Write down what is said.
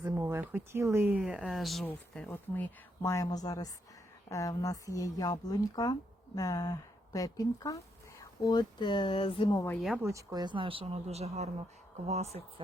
Зимове хотіли жовте. От ми маємо зараз, в нас є яблунька, пепінка. От зимове яблучко, я знаю, що воно дуже гарно кваситься.